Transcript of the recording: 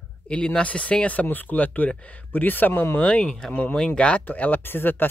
Ele nasce sem essa musculatura. Por isso a mamãe gato, ela precisa estar